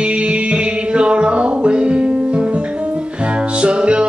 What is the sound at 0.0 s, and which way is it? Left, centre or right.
Music, right.